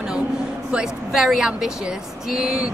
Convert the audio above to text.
But it's very ambitious. Do you